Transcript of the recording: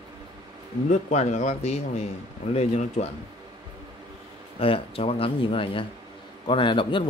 Em lướt qua cho các bác tí xong thì nó lên cho nó chuẩn. Đây ạ, cho bác ngắm nhìn con này nhá. Con này là độc nhất.